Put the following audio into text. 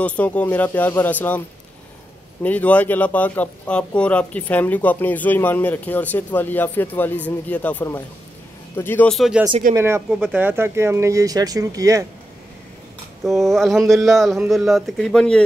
दोस्तों को मेरा प्यार भरा सलाम। मेरी दुआ है कि अल्लाह पाक आपको और आपकी फ़ैमिली को अपने इज़्ज़त ईमान में रखे और सेहत वाली आफ़ियत वाली ज़िंदगी अता फ़रमाए। तो जी दोस्तों, जैसे कि मैंने आपको बताया था कि हमने ये शेड शुरू किया है, तो अल्हम्दुलिल्लाह तकरीबन ये।